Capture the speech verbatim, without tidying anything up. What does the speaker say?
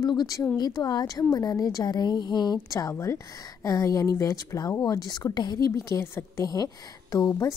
लोग अच्छे होंगे। तो आज हम बनाने जा रहे हैं चावल यानी वेज पुलाव, और जिसको तहरी भी कह सकते हैं। तो बस।